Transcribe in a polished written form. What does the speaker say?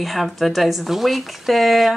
We have the days of the week there.